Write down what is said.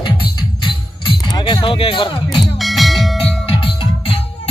आगे सौ के एक बार।